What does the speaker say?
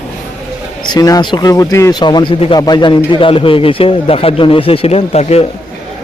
সিনহা চক্রবর্তী সবান সিদ্দিক আব্বাইজান ইন্তিকাল হয়ে গেছে, দেখার জন্য এসেছিলেন তাকে।